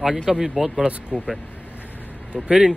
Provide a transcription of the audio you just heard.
आगे का भी बहुत बड़ा स्कोप है। तो फिर।